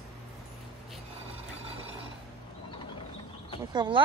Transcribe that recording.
We have